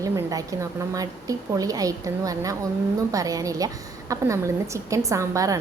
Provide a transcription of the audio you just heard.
ഉണ്ടാക്കി നോക്കണം. അടിപൊളി ഐറ്റം എന്ന് പറഞ്ഞാൽ ഒന്നും പറയാനില്ല. അപ്പം നമ്മളിന്ന് ചിക്കൻ സാമ്പാറാണ്.